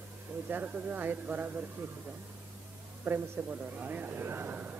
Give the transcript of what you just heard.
विचारत आहेत बराबर ठीक है. प्रेम से बोलो.